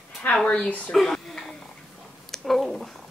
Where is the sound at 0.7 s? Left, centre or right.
Left.